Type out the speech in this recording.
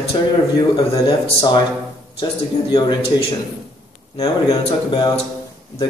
Anterior view of the left side, just to get the orientation. Now we're going to talk about the